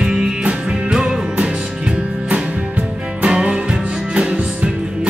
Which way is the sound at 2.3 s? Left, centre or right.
Right.